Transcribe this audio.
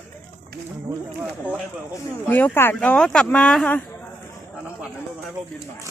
มีโอกาสก็กลับมาค่ะ เอาน้ำบัตรในรถมาให้พ่อบินหน่อย